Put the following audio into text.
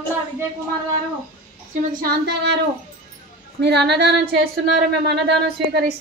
విజయ్ కుమార్ గారు, శ్రీమతి శాంత గారు, మీరు అన్నదానం చేస్తున్నారు, మేము అన్నదానం స్వీకరిస్తున్నాం.